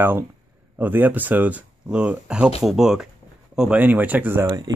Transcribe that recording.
Out of the episodes, a little helpful book. Oh, but anyway, check this out.